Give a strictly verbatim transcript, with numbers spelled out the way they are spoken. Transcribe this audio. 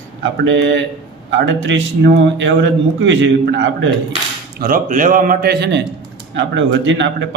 આપણે આડત્રીસનું એવરેજ મૂકવી છે, પણ આપણે રફ લેવા માટે છે ને આપણે વધીને આપણે.